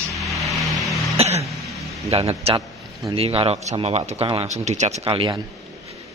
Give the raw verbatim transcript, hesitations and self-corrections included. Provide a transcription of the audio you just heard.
Tinggal ngecat nanti kalau sama Pak Tukang langsung dicat sekalian.